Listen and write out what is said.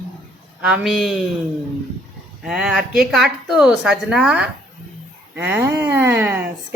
আমি। হ্যাঁ, আর কে কাটতো সাজনা? হ্যাঁ।